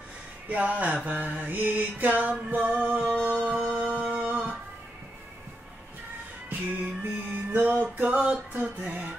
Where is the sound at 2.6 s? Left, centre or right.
Right.